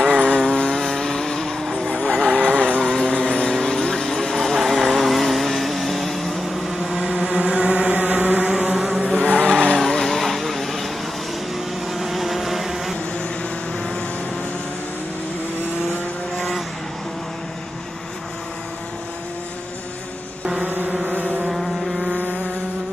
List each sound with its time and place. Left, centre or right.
0.0 s vehicle: left
1.6 s vehicle: centre
1.9 s vehicle: left
3.5 s vehicle: centre
4.6 s vehicle: centre
6.9 s vehicle: centre
7.2 s vehicle: right
8.5 s vehicle: right
9.5 s vehicle: centre
16.3 s vehicle: centre
21.5 s vehicle: centre